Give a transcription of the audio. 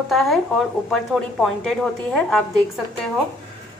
होता है और ऊपर थोड़ी पॉइंटेड होती है, आप देख सकते हो।